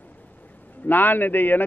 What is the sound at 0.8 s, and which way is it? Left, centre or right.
Speech, left.